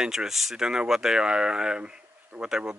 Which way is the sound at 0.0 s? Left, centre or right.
Centre.